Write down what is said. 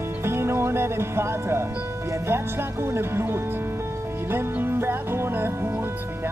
Wien ohne den Prater, wie ein Herzschlag ohne Blut, wie Lindenberg ohne Hut, wie eine